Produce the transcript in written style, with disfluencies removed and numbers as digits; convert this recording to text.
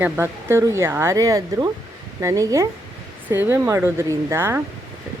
ಭಕ್ತರು ಯಾರೇ ಆದರೂ ನನಗೆ ಸೇವೆ ಮಾಡೋದ್ರಿಂದ.